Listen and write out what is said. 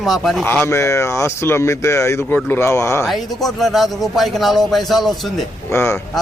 మా పరిస్థితి. ఆమె ఆస్తులు అమ్మితే 5 కోట్లు రావా? 5 కోట్లు రాదు, రూపాయికి 40 పైసలు వస్తుంది.